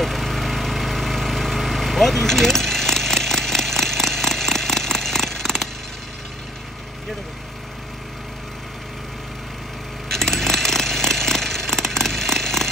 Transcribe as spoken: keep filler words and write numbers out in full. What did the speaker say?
बहुत इजी है। ये देखो।